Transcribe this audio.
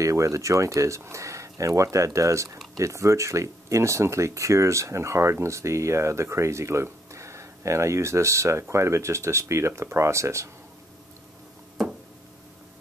Where the joint is, and what that does, it virtually instantly cures and hardens the Krazy Glue. And I use this quite a bit just to speed up the process.